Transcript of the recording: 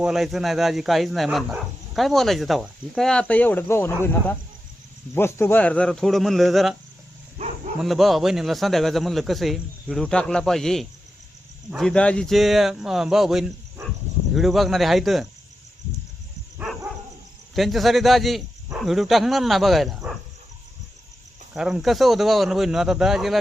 बोलायचं नाही दाजी, काहीच नाही म्हणणार. काय बोलायचं तवा? ही काय आता एवढंच भावानं बहीण आता बसतो बाहेर जरा थोडं. म्हणलं जरा, म्हणलं भावा बहिणीला संध्याकाळचं म्हणलं कसं आहे, व्हिडिओ टाकला पाहिजे. जी दाजीचे भाऊ बहीण व्हिडिओ बघणारे आहेत त्यांच्यासाठी दाजी व्हिडिओ टाकणार ना बघायला. कारण कसं होतं भावानं बहिणी, आता दाजीला.